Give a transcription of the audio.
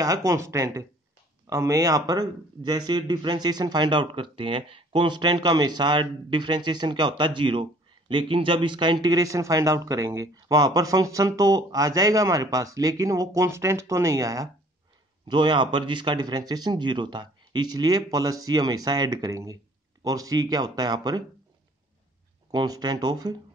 है कांस्टेंट। हमें यहाँ पर जैसे differentiation find out करते हैं, कांस्टेंट का हमेशा डिफरेंशिएशन क्या होता है? जीरो। लेकिन जब इसका integration find out करेंगे वहां पर फंक्शन तो आ जाएगा हमारे पास, लेकिन वो कांस्टेंट तो नहीं आया जो यहाँ पर जिसका डिफरेंशिएशन जीरो था, इसलिए प्लस सी हमेशा ऐड करेंगे। और सी क्या होता है यहाँ पर? Constant of.